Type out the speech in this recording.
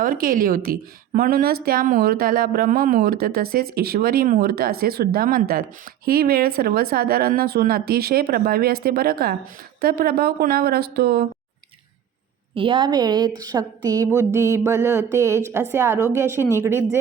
केली होती. म्हणूनच त्या मुहूर्ताला ब्रह्ममुहूर्त तसेच ईश्वरी मुहूर्त असे सुद्धा म्हणतात. ही वेळ सर्वसाधारण नसून अतिशय प्रभावी असते बरं का. तर प्रभाव कुणावर असतो? या वेळेत शक्ती, बुद्धी, बल, तेज असे आरोग्याशी निगडीत जे